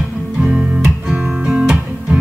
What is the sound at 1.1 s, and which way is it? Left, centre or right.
Guitar, centre.